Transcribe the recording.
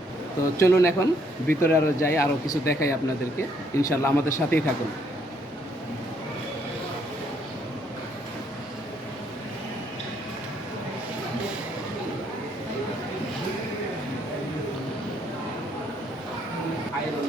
তো চলুন এখন ভিতরে আরও যাই, আরও কিছু দেখাই আপনাদেরকে ইনশাল্লাহ, আমাদের সাথেই থাকুন। আয়রন।